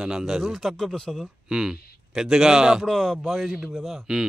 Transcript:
అందాజు? ఎరువులు తక్కువ ప్రసాద్. పెద్దగా అప్పుడు బాగా వేసింటాం కదా.